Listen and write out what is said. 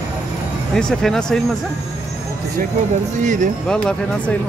Neyse, fena sayılmaz ha. Teşekkür ederiz. İyiydi. Vallahi fena sayılmaz.